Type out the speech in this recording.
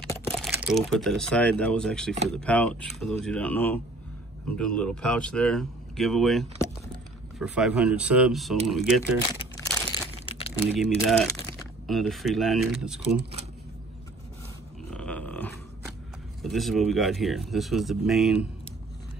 But we'll put that aside. That was actually for the pouch. For those of you who don't know, I'm doing a little pouch there, giveaway for 500 subs. So when we get there, and they gave me that, another free lanyard. That's cool. But this is what we got here. This was the main.